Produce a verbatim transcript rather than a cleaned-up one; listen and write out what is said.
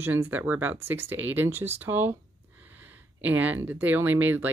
That were about six to eight inches tall, and they only made like